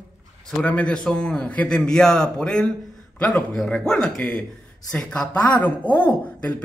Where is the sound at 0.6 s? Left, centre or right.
Centre.